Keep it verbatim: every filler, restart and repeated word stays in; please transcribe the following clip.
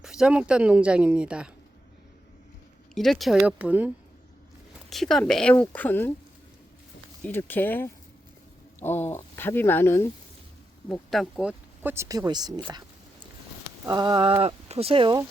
부자목단 농장입니다. 이렇게 어여쁜 키가 매우 큰 이렇게 어, 밥이 많은 목단꽃 꽃이 피고 있습니다. 아, 보세요.